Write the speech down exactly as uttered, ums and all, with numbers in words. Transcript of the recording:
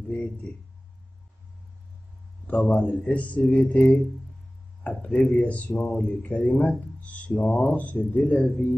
V T. طبعا ال S V T abréviation لكلمة Sciences de la vie.